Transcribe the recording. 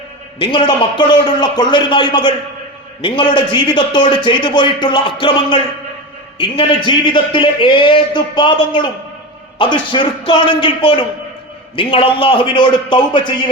നിങ്ങളുടെ മക്കളോടുള്ള കൊള്ളരുതായ്മകൾ, നിങ്ങളുടെ ജീവിതത്തോട് ചെയ്തു പോയിട്ടുള്ള അക്രമങ്ങൾ, ഇങ്ങനെ ജീവിതത്തിലെ ഏത് പാപങ്ങളും, അത് ശിർക്കാണെങ്കിൽ പോലും നിങ്ങൾ അള്ളാഹുവിനോട് തൗബ ചെയ്യുക.